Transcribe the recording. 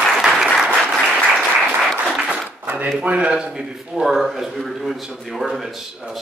And they pointed out to me before, as we were doing some of the ornaments,